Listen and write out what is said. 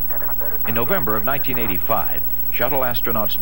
In November of 1985, shuttle astronauts